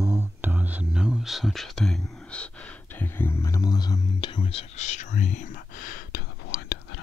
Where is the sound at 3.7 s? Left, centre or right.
Left.